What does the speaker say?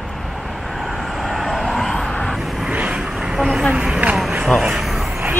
この感じか。そう。